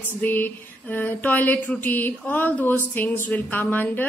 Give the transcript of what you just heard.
The toilet routine, all those things will come under.